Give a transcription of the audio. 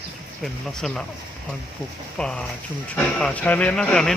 เป็นลักษณะการปลูกป่าชุมชนป่าชายเลนนะแถวนี้